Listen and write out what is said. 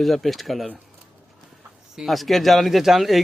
Paste colour. আজকে যারা নিতে চান এই।